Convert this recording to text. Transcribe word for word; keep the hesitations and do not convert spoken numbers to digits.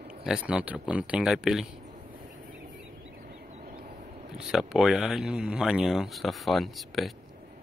Desce não, tropa. Não tem galho pra ele. Pra ele se apoiar, ele não vai não, safado, esperto.